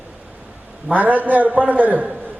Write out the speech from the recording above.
મહારાજને અર્પણ કર્યો.